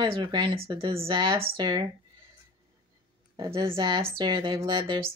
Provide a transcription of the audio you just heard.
Regretting it's a disaster. A disaster. They've led their.